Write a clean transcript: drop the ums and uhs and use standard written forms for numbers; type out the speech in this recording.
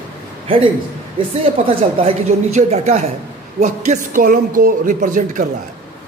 Headings, इससे यह पता चलता है कि जो नीचे डाटा है वह किस कॉलम को रिप्रेजेंट कर रहा है।